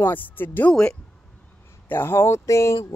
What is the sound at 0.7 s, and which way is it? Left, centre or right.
Speech, centre.